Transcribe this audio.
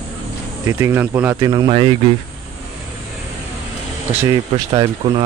Titingnan po natin ng maigi kasi first time ko na.